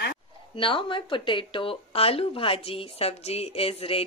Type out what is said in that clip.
Now my potato aloo bhaji sabji is ready.